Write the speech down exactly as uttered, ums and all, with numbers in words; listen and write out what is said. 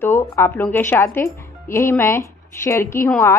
तो आप लोगों के साथ यही मैं शेयर की हूँ आज।